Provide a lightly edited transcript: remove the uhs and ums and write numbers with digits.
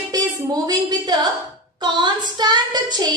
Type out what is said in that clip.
Is moving with a constant change.